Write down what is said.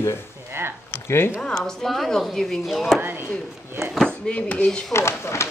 Yeah. Okay? Yeah, I was thinking of giving you one too. Yes. Maybe age 4, I thought.